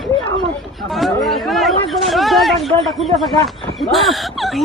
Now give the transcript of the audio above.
বেলটা খুলে থাকা।